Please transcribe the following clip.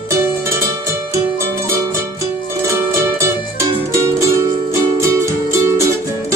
(no speech)